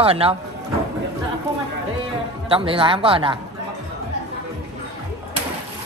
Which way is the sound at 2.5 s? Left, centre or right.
Centre.